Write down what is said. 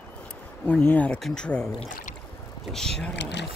When you're out of control, just shut off.